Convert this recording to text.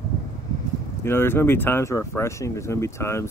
You know, there's going to be times refreshing. There's going to be times